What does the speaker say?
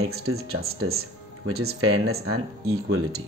Next is justice, which is fairness and equality.